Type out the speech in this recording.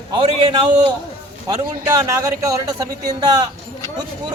ಅವರಿಗೆ ನಾವು ಹೊನಗುಂಟ ನಾಗರಿಕ ಹೋರಾಟ ಸಮಿತಿಯಿಂದ ಹೃತ್ಪೂರ್ವಕ.